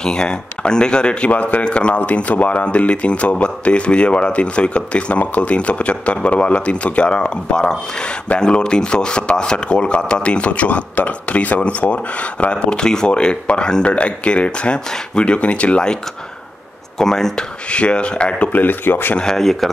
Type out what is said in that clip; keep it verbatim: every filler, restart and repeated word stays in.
हैं। अंडे का रेट की बात करें, करनाल तीन सौ बारह, दिल्ली तीन सौ बत्तीस, विजयवाड़ा तीन सौ इकतीस, नमक्कल तीन सौ पचहत्तर, बरवाला तीन सौ ग्यारह बारह, बैंगलोर तीन सौ सतासठ, कोलकाता तीन सौ चौहत्तर, three seven four, Raipur three four eight पर हंड्रेड एग के रेट्स हैं। वीडियो के नीचे like, comment, share, add to playlist की ऑप्शन है, ये कर।